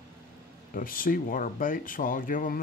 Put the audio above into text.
seawater bait, so I'll give them